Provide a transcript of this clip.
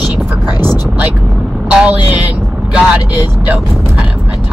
Sheep for Christ. Like, all in, God is dope kind of mentality.